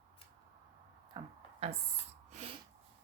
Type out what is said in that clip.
Tamam. Az.